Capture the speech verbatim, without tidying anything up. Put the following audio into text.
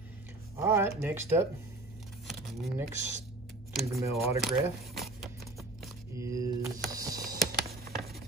All right, next up, next through the mail autograph is